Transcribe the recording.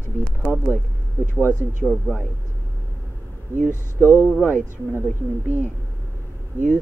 To be public, which wasn't your right. You stole rights from another human being. You